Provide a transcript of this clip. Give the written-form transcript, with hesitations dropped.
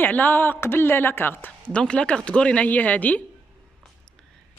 على قبل la carte. Donc la carte غورينا هي هذه.